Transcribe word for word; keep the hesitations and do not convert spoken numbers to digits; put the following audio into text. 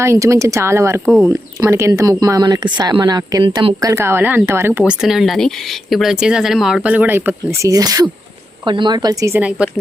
ఇంచుమించు చాలా వరకు మనకి ఎంత మనకు మనకి ఎంత ముక్కలు కావాలో అంతవరకు పోస్తూనే ఉండాలి. ఇప్పుడు వచ్చేసి అసలు మామిడిపళ్ళు కూడా అయిపోతుంది సీజన్, కొండ మామిడిపళ్ళు సీజన్ అయిపోతుంది.